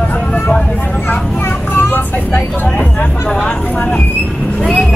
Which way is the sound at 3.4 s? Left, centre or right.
Left.